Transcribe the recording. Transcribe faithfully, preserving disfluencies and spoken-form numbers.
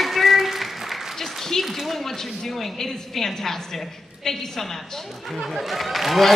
Just keep doing what you're doing. It is fantastic. Thank you so much. All right.